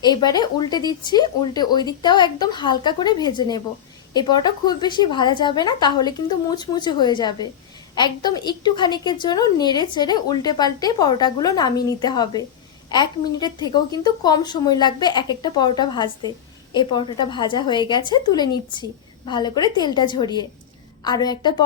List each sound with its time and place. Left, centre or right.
0.0 s a woman's voice: centre